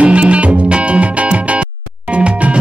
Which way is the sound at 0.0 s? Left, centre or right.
Right.